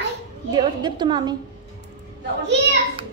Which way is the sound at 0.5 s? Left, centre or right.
Centre.